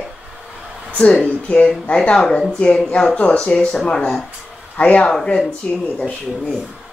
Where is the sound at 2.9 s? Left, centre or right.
Left.